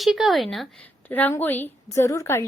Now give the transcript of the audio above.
का होईना रांगोळी जरूर काढली.